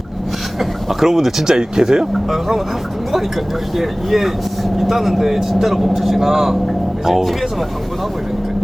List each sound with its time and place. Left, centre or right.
0.6 s speech: centre
1.5 s speech: right
3.8 s speech: centre